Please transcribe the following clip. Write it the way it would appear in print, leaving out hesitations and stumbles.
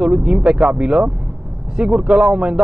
Absolut impecabilă. Sigur că la un moment dat